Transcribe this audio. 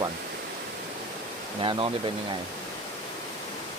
ก่อน แนวโน้มจะเป็นยังไง